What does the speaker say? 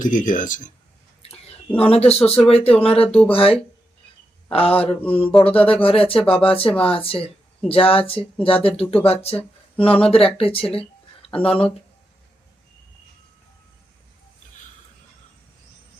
কে কে আছে? ননদের শ্বশুরবাড়িতে ওনারা দু ভাই, আর বড় দাদা ঘরে আছে, বাবা আছে, মা আছে, যা আছে, যাদের দুটো বাচ্চা। ননদের একটাই ছেলে আর ননদ।